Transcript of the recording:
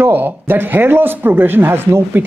That hair loss progression has no pity.